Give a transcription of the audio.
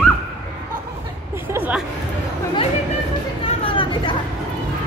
Mä melkein törmäsin kamerani tähän.